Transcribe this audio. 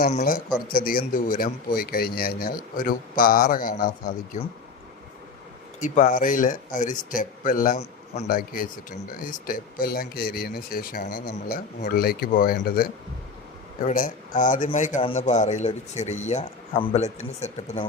നമ്മൾ കുറച്ചധികം ദൂരം പോയി കഴിഞ്ഞ് കഴിഞ്ഞാൽ ഒരു പാറ കാണാൻ സാധിക്കും. ഈ പാറയിൽ അവർ സ്റ്റെപ്പെല്ലാം ഉണ്ടാക്കി വെച്ചിട്ടുണ്ട്. ഈ സ്റ്റെപ്പെല്ലാം കയറിയതിന് ശേഷമാണ് നമ്മൾ മുകളിലേക്ക് പോകേണ്ടത്. ഇവിടെ ആദ്യമായി കാണുന്ന പാറയിൽ ഒരു ചെറിയ അമ്പലത്തിന്റെ സെറ്റപ്പ് നമുക്ക്.